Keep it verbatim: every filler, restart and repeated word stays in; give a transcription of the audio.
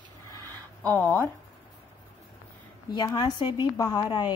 और यहाँ से भी बाहर आए।